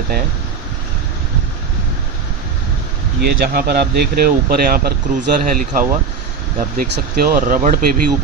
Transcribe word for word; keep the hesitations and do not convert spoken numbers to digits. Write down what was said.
हैं। ये जहाँ पर आप देख रहे हो ऊपर यहाँ पर क्रूज़र है लिखा हुआ, आप देख सकते हो, और रबड़ पे भी ऊपर।